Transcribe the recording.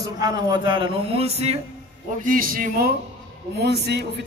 Subhanahu wa ta'ala. Ni umunsi w'ibyishimo, umunsi ufite.